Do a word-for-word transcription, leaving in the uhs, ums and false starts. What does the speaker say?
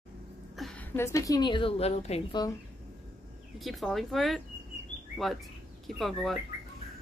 This bikini is a little painful. You keep falling for it? What? Keep falling for what?